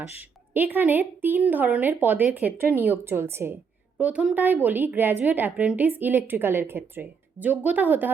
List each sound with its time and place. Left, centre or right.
0.2 s a woman's voice: right
2.7 s speech: right
4.0 s a woman's voice: right